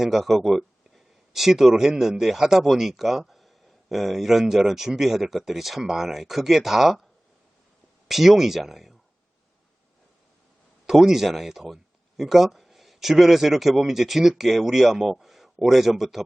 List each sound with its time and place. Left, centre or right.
0.0 s speech: centre
8.0 s speech: centre
10.8 s speech: centre